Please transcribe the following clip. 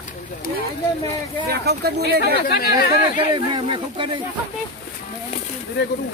Mẹ không cân nuôi lên, mẹ không cân đi, mẹ không cân đi. Đây có đủ.